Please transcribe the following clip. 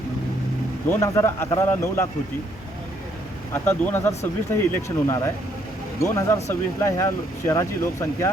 2011ला 9 लाख होती. आता 2026ला हे इलेक्शन होणार आहे. 2026ला ह्या शहराची लोकसंख्या.